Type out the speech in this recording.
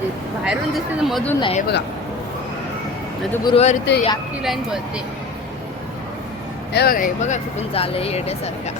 बाहेरून दिसते तर मधून नाही. हे बघा, नाही गुरुवारी ते याकी लाईन भरते. हे बघा, हे बघा, कुठून चाललंय येड्यासारखा.